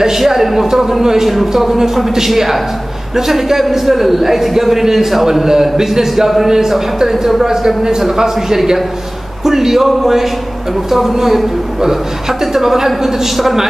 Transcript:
الأشياء اللي المفترض انه إيش؟ المفترض انه يدخل بالتشريعات. نفس الحكاية بالنسبة لل IT governance أو ال business governance أو حتى ال enterprise governance اللي خاص بالشركة. كل يوم وإيش؟ المفترض انه حتى انت بعض الأحيان كنت تشتغل مع.